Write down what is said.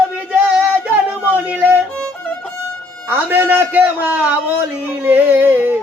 বীজে জন্ম নিলে, আমেনাকে মা বলিলে।